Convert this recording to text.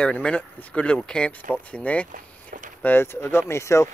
There in a minute, there's good little camp spots in there. But I got myself